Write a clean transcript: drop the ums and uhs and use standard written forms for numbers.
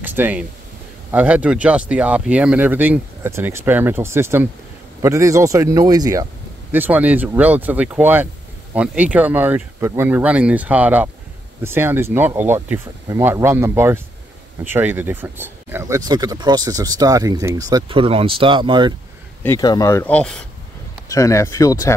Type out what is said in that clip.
16. I've had to adjust the RPM and everything. It's an experimental system, but it is also noisier. This one is relatively quiet on eco mode, but when we're running this hard up, the sound is not a lot different. We might run them both and show you the difference. Now let's look at the process of starting things. Let's put it on start mode, eco mode off, turn our fuel tap.